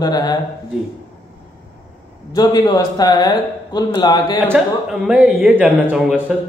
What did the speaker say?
है जी, जो भी व्यवस्था है कुल मिला के। अच्छा, मैं ये जानना चाहूँगा सर।